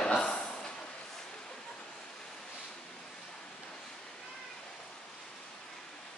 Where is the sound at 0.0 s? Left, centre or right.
Left.